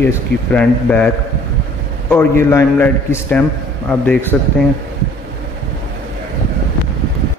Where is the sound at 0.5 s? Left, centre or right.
Centre.